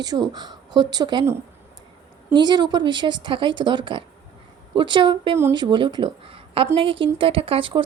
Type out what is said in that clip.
কিছু হচ্ছ কেন? নিজের উপর বিশ্বাস থাকাই তো দরকার। উৎসাহ পেয়ে মনীষ বলে উঠল, আপনাকে কিন্তু একটা কাজ করতে।